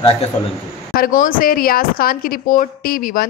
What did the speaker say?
राकेश सोलंकी। खरगोन से रियाज खान की report, TV1।